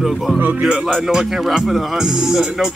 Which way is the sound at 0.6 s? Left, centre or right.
Centre.